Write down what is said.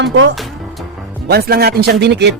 Po. Once lang natin siyang dinikit,